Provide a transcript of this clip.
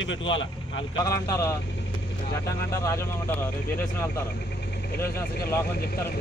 పెట్టుకోవాలి. వాళ్ళు లోకల్ అంటారు, జడ్డంగా అంటారు, రాజమ్మ అంటారు, రేపు ఏలేసిన వెళ్తారు, ఏలేసిన లోకల్ అని చెప్తారు.